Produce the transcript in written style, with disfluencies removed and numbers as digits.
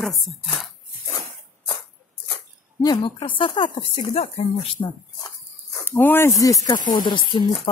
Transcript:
Красота. Не, ну красота-то всегда, конечно. Ой, здесь как водорослями.